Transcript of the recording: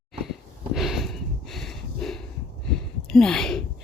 เหนื่อย